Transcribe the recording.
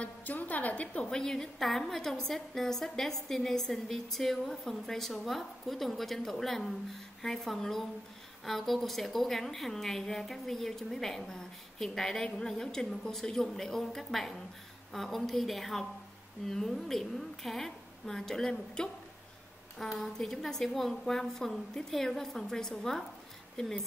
Chúng ta lại tiếp tục với Unit 8 ở trong set Destination V2, phần phrasal verb. Cuối tuần cô tranh thủ làm hai phần luôn. Cô cũng sẽ cố gắng hàng ngày ra các video cho mấy bạn, và hiện tại đây cũng là giáo trình mà cô sử dụng để ôn các bạn ôn thi đại học, muốn điểm khá mà trở lên một chút. Thì chúng ta sẽ qua phần tiếp theo, đó là phần phrasal verb. Thì mình